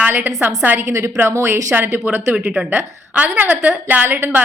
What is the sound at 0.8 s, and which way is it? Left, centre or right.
Speech, right.